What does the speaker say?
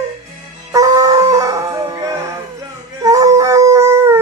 So good, so good.